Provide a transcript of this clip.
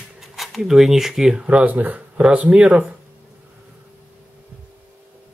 И двойнички разных размеров.